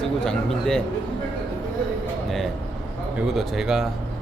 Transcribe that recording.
장비인데, 네, 여기도 저희가.